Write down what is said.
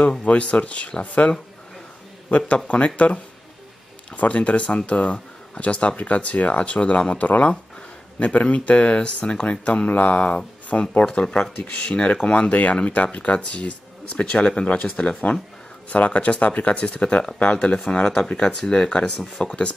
Voice Search la fel. WebTap Connector, foarte interesantă această aplicație a celor de la Motorola. Ne permite să ne conectăm la Phone Portal practic și ne recomandă ei anumite aplicații speciale pentru acest telefon. Sau dacă această aplicație este pe alt telefon, arată aplicațiile care sunt făcute.